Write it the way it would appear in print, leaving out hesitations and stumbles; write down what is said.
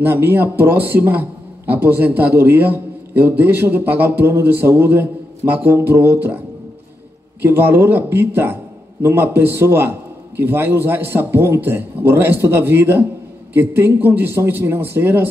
Na minha próxima aposentadoria, eu deixo de pagar o plano de saúde, mas compro outra. Que valor habita numa pessoa que vai usar essa ponte o resto da vida, que tem condições financeiras?